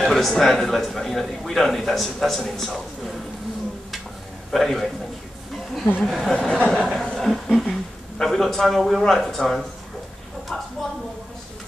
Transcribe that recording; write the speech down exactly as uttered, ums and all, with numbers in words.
Put a standard letter back. You know, we don't need that. That's an insult. But anyway, thank you. Have we got time? Are we all right for time? Well, perhaps one more question.